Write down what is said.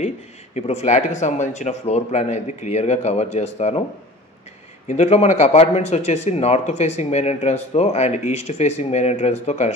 ఇప్పుడు ఫ్లాట్కి సంబంధించిన ఫ్లోర్ ప్లాన్ అనేది క్లియర్గా కవర్ చేస్తాను. ఇందులో మనకు అపార్ట్మెంట్స్ వచ్చేసి north facing main ఎంట్రన్స్తో and east facing main ఎంట్రన్స్తో.